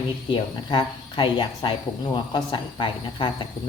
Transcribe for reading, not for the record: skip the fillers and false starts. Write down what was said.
นิดเดียวนะคะ ใครอยากใส่ผงนัวก็ใส่ไปนะคะ แต่คุณ